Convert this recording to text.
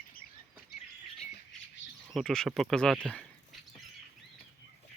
Хочу ще показати.